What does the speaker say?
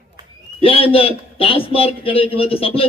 ஏன் இந்த டாஸ்மார்க் கடைக்கு வந்து சப்ளை?